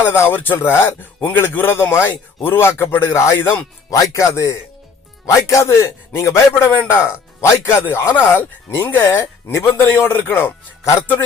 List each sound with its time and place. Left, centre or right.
0.0 s a man's voice: left
3.8 s a man's voice: left